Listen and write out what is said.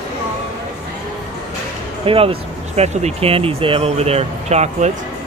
Look at all the specialty candies they have over there. Chocolates.